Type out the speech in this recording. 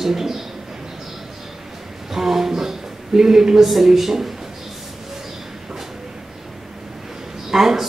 Children, and blue litmus solution and